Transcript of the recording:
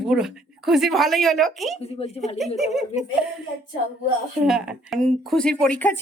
খুশি ভালোই হলো কি? খুশি বলছে ভালোই হলো। খুশির পরীক্ষা।